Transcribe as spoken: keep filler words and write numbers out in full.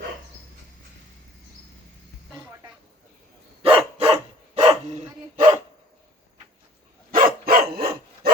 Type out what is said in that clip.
പോട്ടെ.